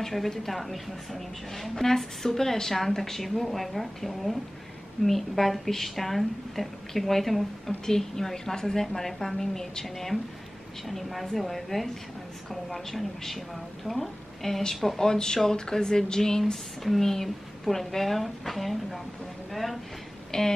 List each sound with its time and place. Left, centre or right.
0.0 s a woman's voice: centre
16.8 s a woman's voice: centre
20.2 s a sound: centre